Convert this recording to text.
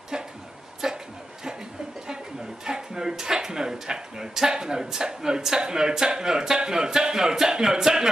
Techno, techno, techno, techno, techno, techno, techno, techno, techno, techno, techno, techno, techno, techno, techno.